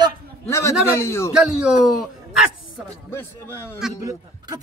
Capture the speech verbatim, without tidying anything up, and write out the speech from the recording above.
Nabadgeliyo. Nabadgelyo. Assalaamu. Bas.